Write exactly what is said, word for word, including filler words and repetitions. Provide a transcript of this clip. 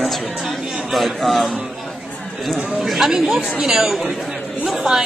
Answer, but um, yeah. I mean, we'll, you know, we'll find.